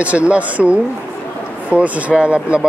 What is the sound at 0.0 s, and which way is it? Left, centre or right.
Speech, right.